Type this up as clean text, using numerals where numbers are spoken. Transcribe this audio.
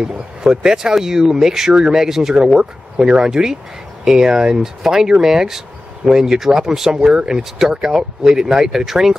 But that's how you make sure your magazines are going to work when you're on duty, and find your mags when you drop them somewhere and it's dark out late at night at a training.